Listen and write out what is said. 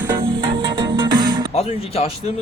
Az önceki açtığımız